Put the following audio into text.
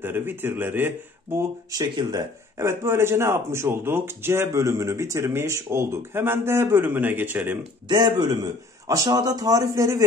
Vitirleri bu şekilde. Evet, böylece ne yapmış olduk? C bölümünü bitirmiş olduk. Hemen D bölümüne geçelim. D bölümü. Aşağıda tarifleri